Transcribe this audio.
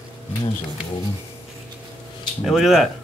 There's our golden. Hey, look at that.